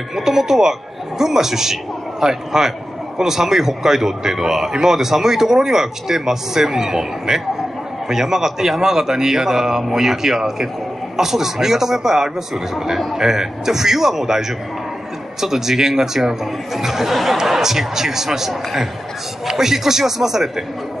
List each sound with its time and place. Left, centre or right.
0.1 s speech: centre
15.4 s speech: centre
17.4 s speech: centre